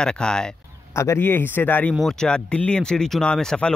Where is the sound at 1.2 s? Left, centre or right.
Left.